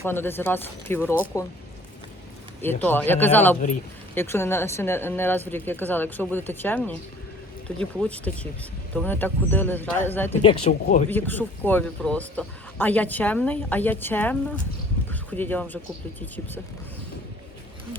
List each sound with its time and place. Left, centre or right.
0.0 s speech: centre
2.6 s a man's voice: centre
10.5 s speech: centre
11.1 s a man's voice: centre